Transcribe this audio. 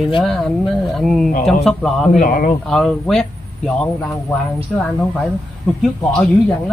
Đó, anh chăm sóc lọ này lọ luôn. Quét dọn đàng hoàng chứ anh không phải lúc trước cọ dữ dằn.